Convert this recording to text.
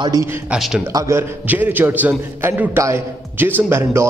Hardy, Ashton Agar, Jhye Richardson, Andrew Tye, Jason Behrendorff.